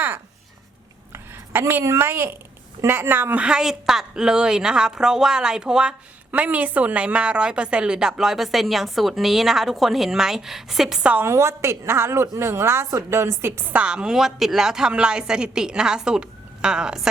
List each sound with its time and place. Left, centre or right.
1.1 s a sound: right
2.0 s a woman's voice: right
3.3 s a woman's voice: centre
6.3 s a woman's voice: right; by 11.0 s centre
11.2 s a woman's voice: right
13.7 s a woman's voice: centre